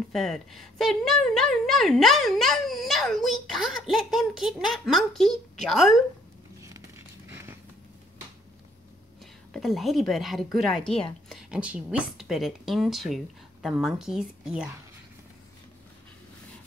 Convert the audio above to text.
Bird said, "No, no, no, no, no, no, we can't let them kidnap Monkey Joe." But the ladybird had a good idea, and she whispered it into the monkey's ear.